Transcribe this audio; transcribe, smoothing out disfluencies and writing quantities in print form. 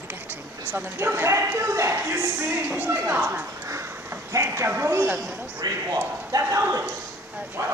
Forgetting, so I'm going to do it now. You can't do that. You see? Who's in charge now? Can't you read? Hello, Carlos. Read what? The notice.